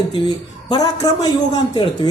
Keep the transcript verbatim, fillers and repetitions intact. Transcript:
ಅಂತೀವಿ, ಪರಾಕ್ರಮ ಯೋಗ ಅಂತ ಹೇಳ್ತೀವಿ.